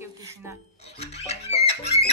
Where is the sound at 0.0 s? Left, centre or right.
Centre.